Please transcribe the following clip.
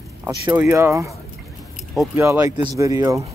I'll show y'all. Hope y'all like this video.